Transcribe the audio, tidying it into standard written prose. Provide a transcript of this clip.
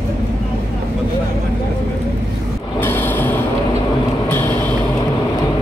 (no speech)